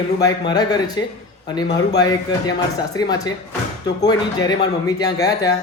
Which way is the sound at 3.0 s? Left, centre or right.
Centre.